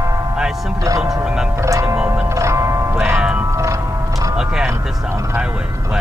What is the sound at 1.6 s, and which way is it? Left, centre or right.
Music, right.